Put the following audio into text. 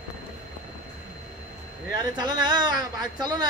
ए, अरे चला ना, चला ना.